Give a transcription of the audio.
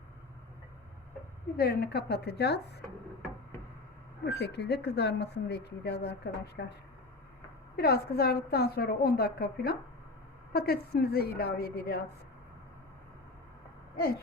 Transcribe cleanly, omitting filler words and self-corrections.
Üzerini kapatacağız. Bu şekilde kızarmasını bekleyeceğiz arkadaşlar. Biraz kızardıktan sonra 10 dakika falan patatesimizi ilave edeceğiz. En